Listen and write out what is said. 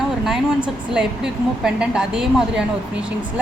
ஒரு 916இல் எப்படி இருக்குமோ பெண்டன்ட், அதே மாதிரியான ஒரு ஃபினிஷிங்ஸில்.